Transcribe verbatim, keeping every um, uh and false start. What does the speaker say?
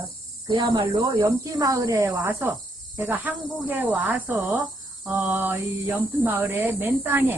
그야말로 염티마을에 와서, 제가 한국에 와서 어, 이 염티마을의 맨 땅에.